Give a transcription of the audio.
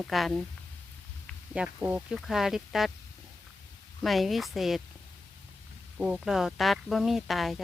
กัน อยากปลูกยูคาลิปตัส ไม้วิเศษ ปลูกแล้วตัดบ่มีตายจ้ะ